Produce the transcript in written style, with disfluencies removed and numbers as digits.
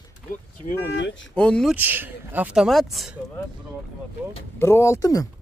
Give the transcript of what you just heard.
Bu 2013. 13, avtomat. Avtomat, 1.6 motor. 1.6 mi?